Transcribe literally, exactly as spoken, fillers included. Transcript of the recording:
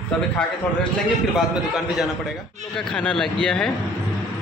तो अभी खा के थोड़ा रेस्ट लेंगे, फिर बाद में दुकान भी जाना पड़ेगा। हम लोग का खाना लग गया है।